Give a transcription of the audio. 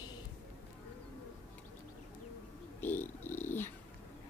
Piggy.